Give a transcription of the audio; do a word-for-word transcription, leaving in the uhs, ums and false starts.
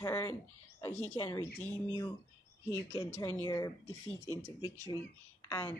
Turn, uh, he can redeem you. He can turn your defeat into victory. And